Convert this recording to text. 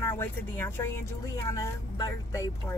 Our way to Deontre and Juliana birthday party.